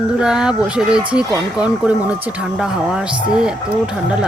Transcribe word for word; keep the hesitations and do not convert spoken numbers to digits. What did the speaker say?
বন্ধুরা বসে রয়েছি, কনকন করে মনে হচ্ছে ঠান্ডা হাওয়া আসছে, এত ঠান্ডা।